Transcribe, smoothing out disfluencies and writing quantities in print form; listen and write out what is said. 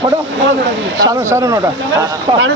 কটা? 9:30।